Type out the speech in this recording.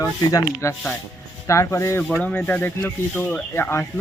Season রাস্তায়। তারপরে বড় মেয়েটা দেখলো কি, তো আসলো।